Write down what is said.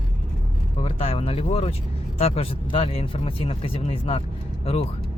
Повертає вона ліворуч. Також далі інформаційно-вказівний знак рух.